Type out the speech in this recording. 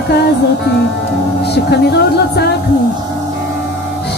הזאת שכנראה עוד לא צעקנו.